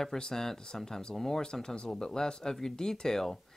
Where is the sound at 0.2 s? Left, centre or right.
Centre.